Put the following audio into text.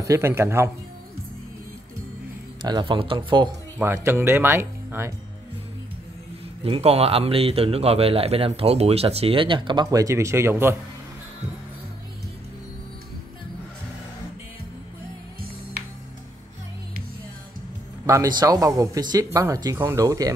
Phía bên cạnh hông đây là phần tân phô và chân đế máy. Đấy. Những con âm ly từ nước ngoài về lại bên em thổi bụi sạch sẽ hết nha, các bác về chỉ việc sử dụng thôi. 36 bao gồm phí ship, bác nào chuyển khoản đủ thì em.